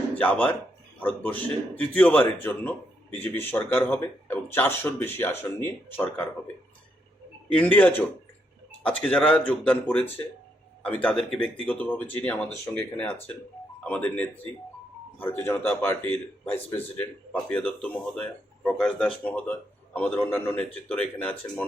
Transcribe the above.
যে আবার ভারতবর্ষে তৃতীয়বারের জন্য বিজেপির সরকার হবে এবং 400-র বেশি আসন নিয়ে সরকার হবে। ইন্ডিয়া জোট আজকে যারা যোগদান করেছে, আমি তাদেরকে ব্যক্তিগতভাবে চিনি। আমাদের সঙ্গে এখানে আছেন আমাদের নেত্রী, ভারতীয় জনতা পার্টির ভাইস প্রেসিডেন্ট পাপিয়া দত্ত মহোদয়া, প্রকাশ দাস মহোদয়, আমাদের অন্যান্য নেতৃত্বরা এখানে আছেন।